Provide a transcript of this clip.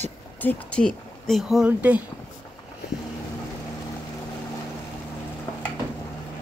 Take tea the whole day.